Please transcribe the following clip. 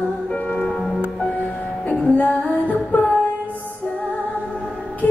Naglalakbay sa.